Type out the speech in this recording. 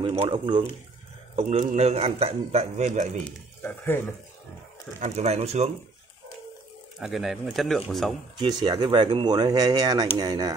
Món ốc nướng. Ốc nướng nướng ăn tại tại bên tại vỉ. Tại phên này. Ăn kiểu này nó sướng. À, cái này đúng là chất lượng cuộc sống. Chia sẻ cái về cái mùa nó he he lạnh này là.